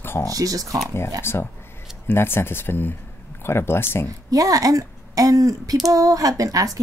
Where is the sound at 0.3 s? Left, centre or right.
Right.